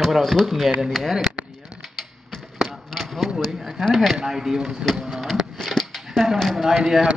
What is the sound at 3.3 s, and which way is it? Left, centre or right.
Speech, centre.